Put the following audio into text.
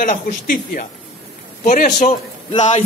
De la justicia. Por eso la